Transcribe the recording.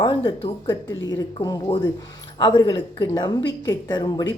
ஆழ்ந்த தூக்கத்தில் இருக்கும்போது அவர்களுக்கு நம்பிக்கை தரும்படி.